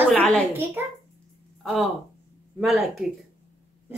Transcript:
عليا. الكيكه. آه، مالها الكيكه؟